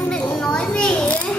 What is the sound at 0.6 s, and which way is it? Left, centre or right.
Children playing, centre.